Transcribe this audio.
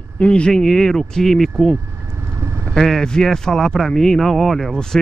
Um engenheiro químico vier falar para mim, não, olha, você